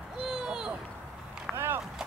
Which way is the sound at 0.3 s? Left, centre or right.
Centre.